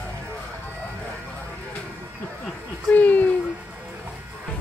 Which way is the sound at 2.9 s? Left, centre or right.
Left.